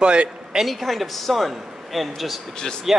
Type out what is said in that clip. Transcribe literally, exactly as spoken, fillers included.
But any kind of sun and just, It just yeah.